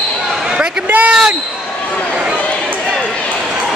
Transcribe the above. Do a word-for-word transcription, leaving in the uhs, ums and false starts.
Break him down!